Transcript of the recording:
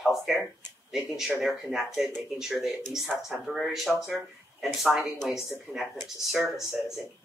Healthcare, making sure they're connected, making sure they at least have temporary shelter, and finding ways to connect them to services. And